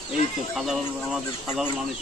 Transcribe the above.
এই তো সাধারণ, আমাদের সাধারণ মানুষ।